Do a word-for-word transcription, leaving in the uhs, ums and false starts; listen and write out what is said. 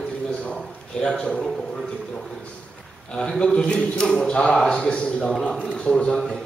드리면서 개략적으로 보고를 드리도록 하겠습니다. 아, 행정도시 입지는 뭐 잘 아시겠습니다만 서울산.